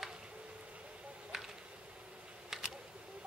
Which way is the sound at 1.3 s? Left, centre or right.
Centre.